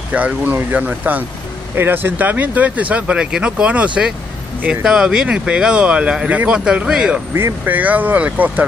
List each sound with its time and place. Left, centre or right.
0.1 s speech: centre
7.3 s speech: right